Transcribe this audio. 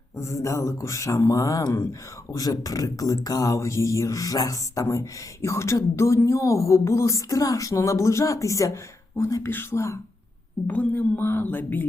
Здалеку шаман уже прикликав її жестами, і хоча до нього було страшно наближатися, вона пішла, бо не мала більше.